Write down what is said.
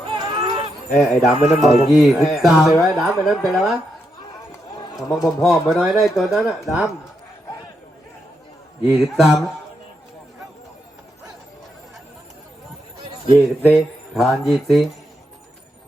เอ้ยไอ้ดำมันนั่น เอา23 ไปไว้ดำมันนั่นเป็นอะไรวะเอามองผอมๆไปหน่อยได้ตัวนั้นน่ะดำ 23 24 ผ่าน24